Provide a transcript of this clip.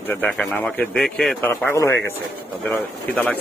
যে দেখেন, আমাকে দেখে তারা পাগল হয়ে গেছে, তাদের খিদা লাগছে।